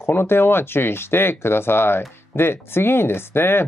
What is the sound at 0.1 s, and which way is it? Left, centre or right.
Speech, left.